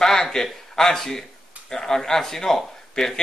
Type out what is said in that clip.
Anche, anzi no, perché.